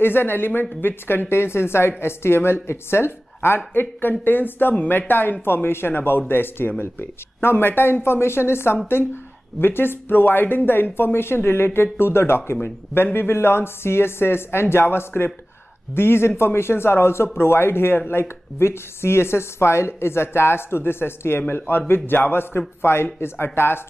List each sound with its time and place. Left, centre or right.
0.0 s a woman's voice: left